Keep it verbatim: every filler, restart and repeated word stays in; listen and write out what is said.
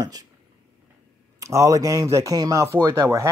All the games that came out for it that were